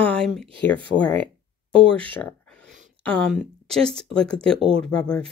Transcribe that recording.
I'm here for it, for sure. Just look at the old rubber.